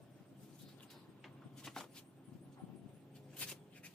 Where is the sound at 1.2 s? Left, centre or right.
Centre.